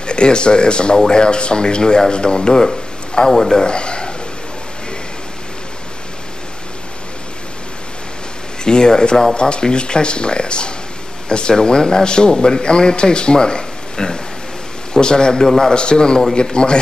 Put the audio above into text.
It's an old house. Some of these new houses don't do it. I would, yeah, if at all possible, use plexiglass instead of window. Not sure, but I mean, it takes money. Of course, I'd have to do a lot of stealing in order to get the money.